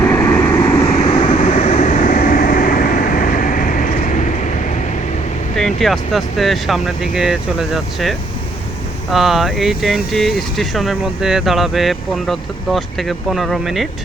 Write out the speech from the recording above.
ট্রেনটি আস্তে আস্তে সামনের দিকে চলে যাচ্ছে। এই ট্রেনটি স্টেশনের মধ্যে দাঁড়াবে 10 থেকে 15 মিনিট।